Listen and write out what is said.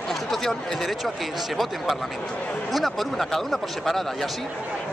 Constitución el derecho a que se vote en Parlamento, una por una, cada una por separada, y así.